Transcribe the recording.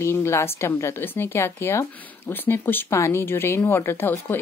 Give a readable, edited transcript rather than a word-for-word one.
Glass tumbler. तो इसने क्या किया, उसने कुछ पानी जो रेन वाटर था उसको।